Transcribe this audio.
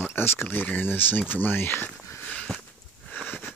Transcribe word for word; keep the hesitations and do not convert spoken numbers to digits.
Escalator in this thing for my.